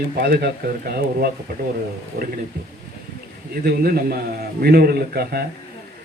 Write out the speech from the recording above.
பாதுகாக்கிறதுக்காக உருவாக்கப்பட்ட ஒரு ஒருங்கிணைப்பு. இது வந்து நம்ம மீனவர்களுக்காக.